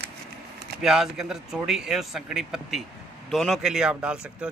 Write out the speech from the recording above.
प्याज के अंदर चौड़ी एवं संकड़ी पत्ती दोनों के लिए आप डाल सकते हो।